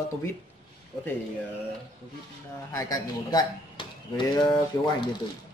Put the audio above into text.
Tô vít, có thể tô vít hai cạnh, bốn cạnh với phiếu ảnh điện tử.